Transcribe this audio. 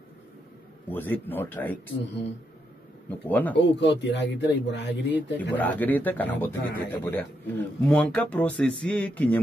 Was it not right? Nukwona? Uu koti iragitira iburagirite kana Iburagirite kana butigitite buria. Mwanka process ii ikinye.